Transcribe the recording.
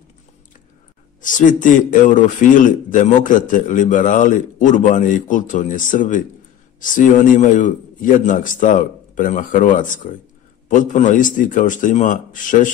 Svi ti eurofili, demokrate, liberali, urbani i kulturni Srbi, svi oni imaju jednak stav prema Hrvatskoj. Potpuno isti kao što ima Šešelj.